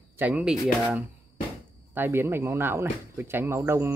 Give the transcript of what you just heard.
Tránh bị tai biến mạch máu não này, tránh máu đông.